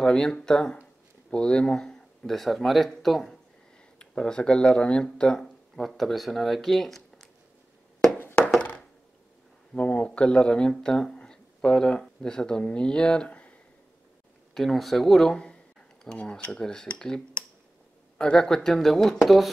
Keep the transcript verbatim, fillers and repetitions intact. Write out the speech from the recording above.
Herramienta podemos desarmar esto. Para sacar la herramienta basta presionar aquí. Vamos a buscar la herramienta para desatornillar. Tiene un seguro. Vamos a sacar ese clip. Acá es cuestión de gustos.